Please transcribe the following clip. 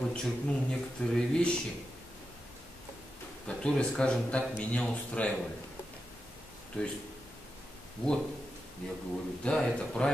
Подчеркнул некоторые вещи, которые, скажем так, меня устраивали. То есть, вот, я говорю, да, это правильно.